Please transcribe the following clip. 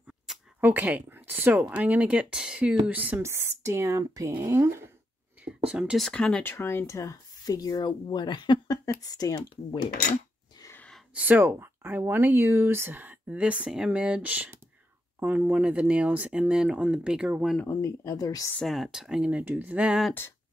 Okay, so I'm going to get to some stamping. So I'm just kind of trying to figure out what I want to stamp where. So I want to use this image on one of the nails, and then on the bigger one on the other set, I'm going to do that.